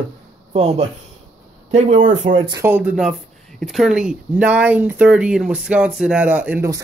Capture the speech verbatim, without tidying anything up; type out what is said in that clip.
Phone, but take my word for it, it's cold enough. It's currently nine thirty in Wisconsin at uh, in the Wisconsin.